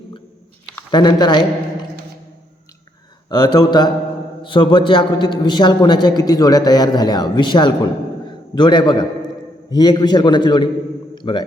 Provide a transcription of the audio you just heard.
त्यानंतर आहे चौथा, सोबतच्या आकृतीत विशाल कोणाच्या किती जोड्या तयार झाल्या? विशाल कोण जोड्या बघा, ही एक विशाल कोणाची जोडी बघा.